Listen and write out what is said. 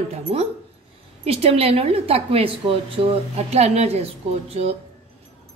ఉంటాము. ఇష్టం లేని వాళ్ళు తక్కువ వేసుకోవచ్చు, అట్లా అన్నా చేసుకోవచ్చు.